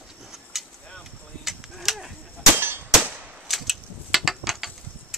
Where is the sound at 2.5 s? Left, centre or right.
Right.